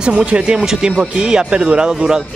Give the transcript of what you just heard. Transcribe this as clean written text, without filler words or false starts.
Hace mucho, ya tiene mucho tiempo aquí y ha perdurado, durado.